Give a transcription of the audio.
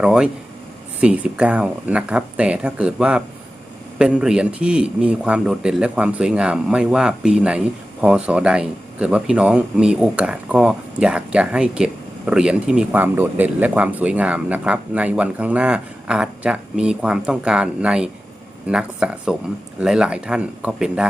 2549 นะครับ แต่ถ้าเกิดว่า เป็นเหรียญที่มีความโดดเด่นและความสวยงามไม่ว่าปีไหนพศใด เกิดว่าพี่น้องมีโอกาสก็อยากจะให้เก็บเหรียญที่มีความโดดเด่นและความสวยงามนะครับ ในวันข้างหน้าอาจจะมีความต้องการใน นักสะสมหลาย ๆ ท่านก็เป็นได้